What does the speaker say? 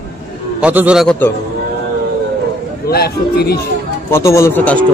কত জোড়া কত? জোড়া 130। কত বলেছে কাস্টমার?